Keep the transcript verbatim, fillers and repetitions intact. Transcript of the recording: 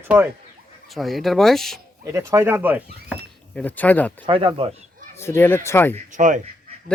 ছয়। ছয়। এটার বয়স? এটা ছয় দাঁত বয়স। এটা ছয় দাঁত। ছয় দাঁত বয়স। সিরিয়ালের ছয়। ছয়।